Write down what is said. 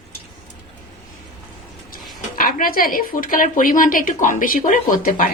আপনারা চাইলে food colour পরিমাণটা একটু কম বেশি করে করতে পারেন।